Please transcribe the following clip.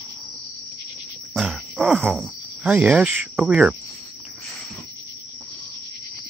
Oh, hi Ash, over here.